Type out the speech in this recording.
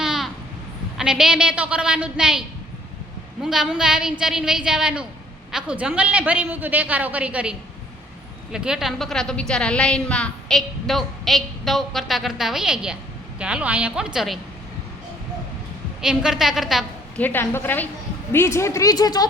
અને બે બે તો કરવાનું જ નહીં, મૂંગા મૂંગા આવીને ચરીને વહી જવાનું. આખું જંગલને ભરી મૂક્યું દેકારો કરી કરીને. એટલે ઘેટા ને બકરા તો બિચારા લાઈનમાં એક દો એક દો કરતા કરતા વૈયા ગયા કે હાલો, અહીંયા કોણ ચરે? એમ કરતા કરતા ઘેટા ને બકરા વહી બીજે ત્રીજે ચોથે.